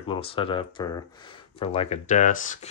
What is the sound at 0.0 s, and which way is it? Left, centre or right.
Speech, centre.